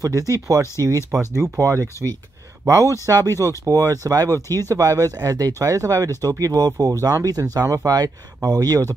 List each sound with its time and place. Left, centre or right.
0.3 s speech: right